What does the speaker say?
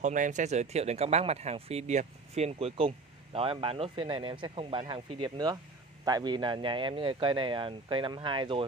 Hôm nay em sẽ giới thiệu đến các bác mặt hàng phi điệp phiên cuối cùng. Đó, em bán nốt phiên này thì em sẽ không bán hàng phi điệp nữa. Tại vì là nhà em những cái cây này là cây năm 2 rồi.